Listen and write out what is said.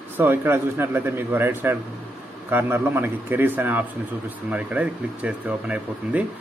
So ఇక్కడ చూసినట్లయితే మీకు రైట్ సైడ్ కార్నర్లో మనకి కెరీర్స్ అనే ఆప్షన్ చూపిస్తున్నారు. ఇక్కడ ఇది క్లిక్ చేస్తే ఓపెన్ అయిపోతుంది.